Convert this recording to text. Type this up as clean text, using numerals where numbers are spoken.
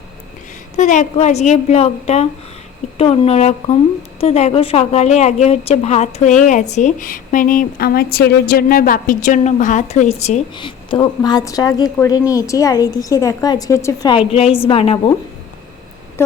তো দেখো আজকে ব্লগটা একটু অন্যরকম। তো দেখো সকালে আগে হচ্ছে ভাত হয়ে গেছে, মানে আমার ছেলের জন্য আর বাপির জন্য ভাত হয়েছে, তো ভাতটা আগে করে নিয়েছি। আর এদিকে দেখো আজকে হচ্ছে ফ্রাইড রাইস বানাবো। তো।